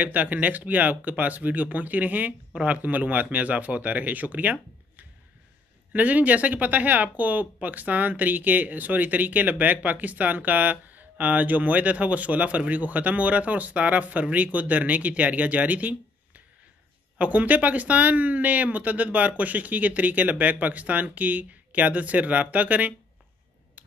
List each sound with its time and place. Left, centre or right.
0.0 s speech: right